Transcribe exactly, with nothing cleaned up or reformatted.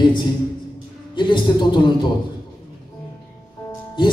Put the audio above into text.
Vieții, El este totul în tot.